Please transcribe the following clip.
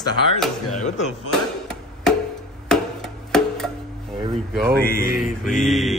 To hire this guy. What the fuck? There we go, baby. Clean, clean.